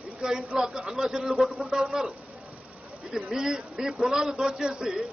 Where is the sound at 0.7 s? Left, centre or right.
Centre.